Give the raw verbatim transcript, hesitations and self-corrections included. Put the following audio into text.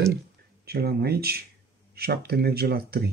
Ce am aici? șapte merge la trei.